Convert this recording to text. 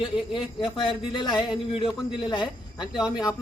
FIR दिलेला आहे आणि व्हिडिओ पण दिलेला आहे आणि ते आम्ही.